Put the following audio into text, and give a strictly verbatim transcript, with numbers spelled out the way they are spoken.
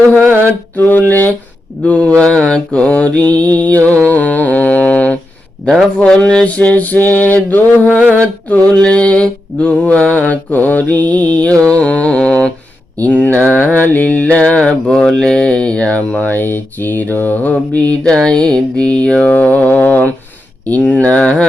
হাত তুলে দুয়া করিও। দাফন শেষে দুহাত তুলে দুয়া করিও। ইন্না লিল্লাহ বলে আমায় চির বিদায় দিও। ইন্না।